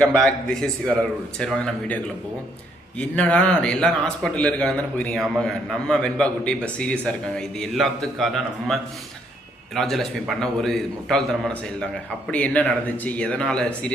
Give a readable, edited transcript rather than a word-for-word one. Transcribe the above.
Welcome back, this is your Arul. சரி வாங்க நம்ம வீடியோக்குள்ளே போவோம். என்னடா எல்லாரும் ஹாஸ்பிட்டலில் இருக்காங்க தானே போகிறீங்க? ஆமாங்க, நம்ம வெண்பா குட்டி இப்போ சீரியஸாக இருக்காங்க. இது எல்லாத்துக்கான நம்ம ராஜலட்சுமி பண்ண ஒரு முட்டாள்தனமான செயல் தாங்க. அப்படி என்ன நடந்துச்சு, எதனால்?